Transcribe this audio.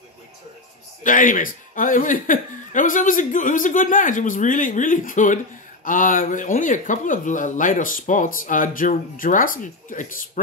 Anyways, it was a good match. It was really, really good. Only a couple of lighter spots. Jurassic Express.